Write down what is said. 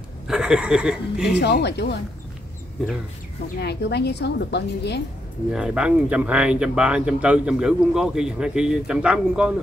Vé số rồi chú ơi. Một ngày chú bán vé số được bao nhiêu vé? Ngày bán 120, 130, 140, 150 cũng có, khi 180 cũng có nữa.